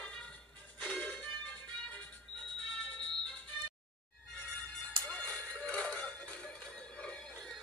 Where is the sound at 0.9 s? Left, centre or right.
Centre.